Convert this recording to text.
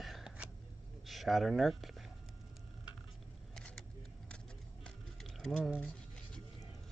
Shatternerk. Come on.